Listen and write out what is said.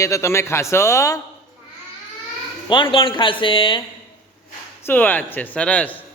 તો તમે ખાશો? કોણ કોણ ખાશે? શું વાત છે, સરસ.